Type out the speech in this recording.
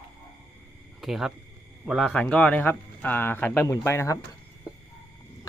โอเคครับ เวลาขันก็นะครับ ขันไปหมุนไปนะครับ